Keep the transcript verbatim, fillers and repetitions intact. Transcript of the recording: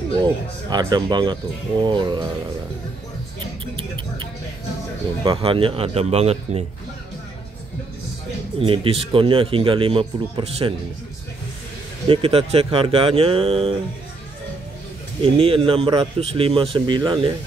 Wow, adem banget tuh. Oh, lalala. Bahannya adem banget nih. Ini diskonnya hingga lima puluh persen. Ini kita cek harganya. Ini enam ratus lima puluh sembilan ya.